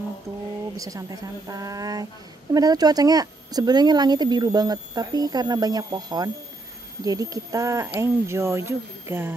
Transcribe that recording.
Tuh bisa santai-santai. Padahal cuacanya sebenarnya langitnya biru banget, tapi karena banyak pohon, jadi kita enjoy juga.